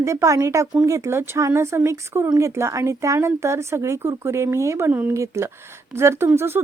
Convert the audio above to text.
पाणी टाकून घेतलं, छान असं मिक्स करून घेतलं आणि त्यानंतर सगळी कुरकुरे मी हे बनवून घेतलं. जर तुमचं